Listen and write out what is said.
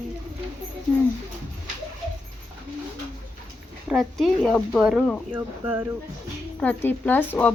ಪ್ರತಿಯೊಬ್ಬರು. ಯೊಬ್ಬರು. ಪ್ರತಿ ಪ್ಲಸ್.